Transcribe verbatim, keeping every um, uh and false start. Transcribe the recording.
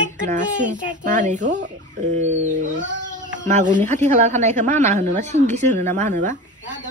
ना मा होनो बेखौ मागुरनि खाथि खाला थानायखौ मा ना होनोबा, सिंगिसो होनो ना मा होनोबा।